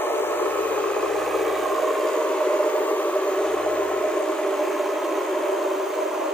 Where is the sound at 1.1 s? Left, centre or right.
Centre.